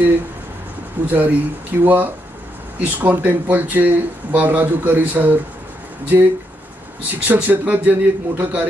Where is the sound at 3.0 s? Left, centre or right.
Right.